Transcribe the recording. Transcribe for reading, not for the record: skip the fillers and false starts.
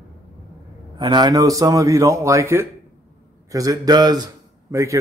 And I know some of you don't like it because it does make it